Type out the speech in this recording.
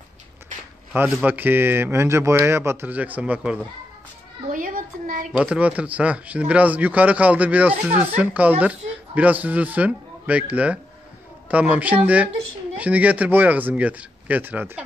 Hadi bakayım. Önce boyaya batıracaksın bak orada. Boya batır Nergis. Batır batır. Ha, şimdi biraz yukarı kaldır, biraz süzülsün. Kaldır. Biraz süzülsün. Bekle. Tamam şimdi. Şimdi getir boya kızım, getir. Getir hadi.